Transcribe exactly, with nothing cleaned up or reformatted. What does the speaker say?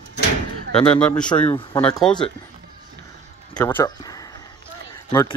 And then let me show you when I close it. Okay, watch out. Look.